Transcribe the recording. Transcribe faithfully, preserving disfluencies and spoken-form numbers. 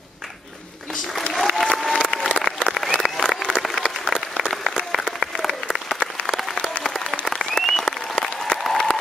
You should remember tonight.